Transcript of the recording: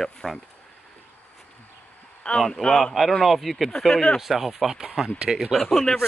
Up front. Well, I don't know if you could fill yourself up on daylilies. I'll never.